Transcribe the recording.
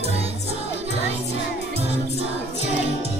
Worked all night and worked all day.